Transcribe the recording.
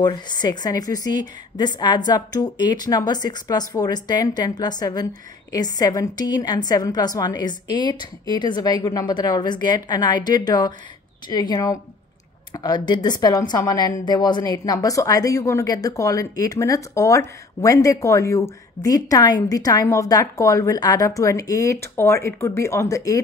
6. And if you see, this adds up to 8 number. 6 plus 4 is 10, 10 plus 7 is 17, and 7 plus 1 is 8. 8 is a very good number that I always get. And I did, did the spell on someone and there was an 8 number. So either you're going to get the call in 8 minutes, or when they call you, the time of that call will add up to an 8, or it could be on the 8th.